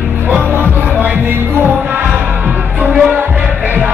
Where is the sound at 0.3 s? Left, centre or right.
Right.